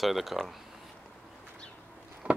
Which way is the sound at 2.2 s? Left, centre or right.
Right.